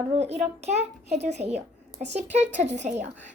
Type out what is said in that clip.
이렇게 해주세요. 다시 펼쳐주세요.